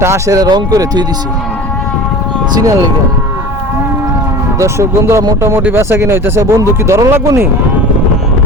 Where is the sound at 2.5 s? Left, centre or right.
Right.